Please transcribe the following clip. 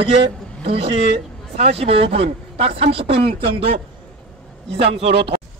이게 2시 45분, 딱 30분 정도 이 장소로.